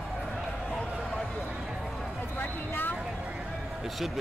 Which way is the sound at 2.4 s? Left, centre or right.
Left.